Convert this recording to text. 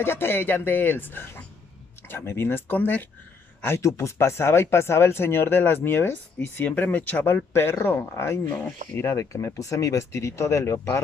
Cállate, Yandels. Ya me vine a esconder. Ay, tú, pues pasaba y pasaba el señor de las nieves y siempre me echaba el perro. Ay, no. Mira, de que me puse mi vestidito de leopardo.